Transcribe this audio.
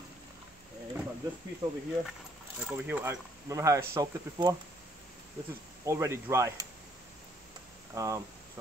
And on this piece over here, like over here, I remember how I soaked it before? This is already dry. So.